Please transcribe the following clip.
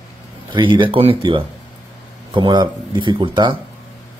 Rigidez cognitiva, como la dificultad.